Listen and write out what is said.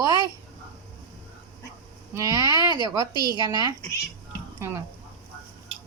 ย นะ เดี๋ยวก็ตีกันนะ เอามา